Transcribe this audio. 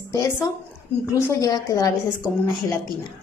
Espeso, incluso llega a quedar a veces como una gelatina.